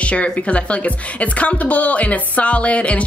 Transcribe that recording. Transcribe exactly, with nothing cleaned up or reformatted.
Shirt because I feel like it's it's comfortable and it's solid and it's